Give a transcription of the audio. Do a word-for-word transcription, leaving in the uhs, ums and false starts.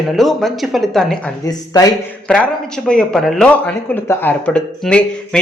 మంచి ఫలితాన్ని అందిస్తాయి. ప్రారంభించబోయే పనుల్లో అనుకూలత ఏర్పడుతుంది. మీ.